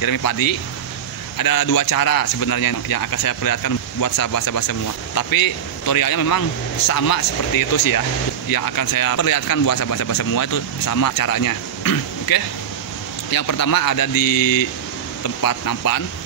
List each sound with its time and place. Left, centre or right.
0.0 s a man's voice: left